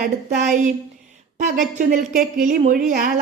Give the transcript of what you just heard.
അടുത്തായി പകച്ചു നിൽക്കെ കിളിമൊഴിയാള.